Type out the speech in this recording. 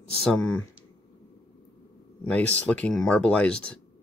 Some nice looking marbleized